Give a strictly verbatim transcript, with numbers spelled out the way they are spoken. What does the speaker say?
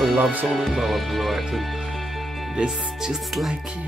I love saunas, I love relaxing. This just like